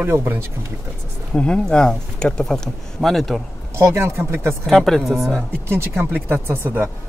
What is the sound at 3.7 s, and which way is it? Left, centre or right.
Speech, right.